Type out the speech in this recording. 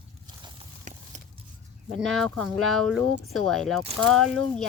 มะนาวของเราลูกสวยแล้วก็ลูกใหญ่